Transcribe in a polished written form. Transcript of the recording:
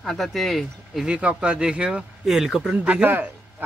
अन्त त्यही हेलिकप्टर देख्यो। ए, हेलिकप्टर पनि देख्यो?